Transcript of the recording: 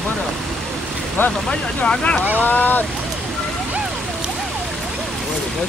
બસ ભાઈ, હજુ આગળ.